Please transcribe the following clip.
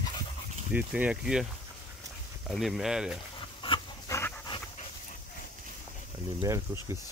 E tem aqui a Nymeria. A Nymeria que eu esqueci.